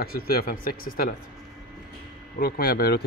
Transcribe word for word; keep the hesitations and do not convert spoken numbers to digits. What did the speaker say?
Axel fyra fem sex istället. Och då kommer jag börja rotera.